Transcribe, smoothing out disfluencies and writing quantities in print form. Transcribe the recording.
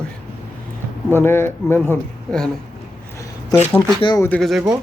মানে ম্যানহোল এখানে। তো এখান থেকে ওইদিকে যাইব।